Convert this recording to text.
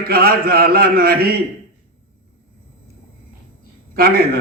का झाला नाही? का नाही झाला?